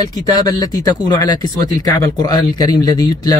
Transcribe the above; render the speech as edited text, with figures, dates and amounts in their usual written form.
الكتابة التي تكون على كسوة الكعبة، القرآن الكريم الذي يتلى.